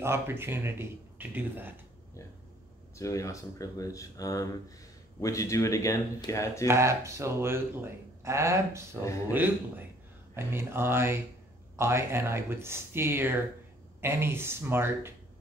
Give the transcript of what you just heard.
Opportunity to do that. Yeah, it's a really awesome privilege. Would you do it again if you had to? Absolutely. Absolutely. I mean, I would steer any smart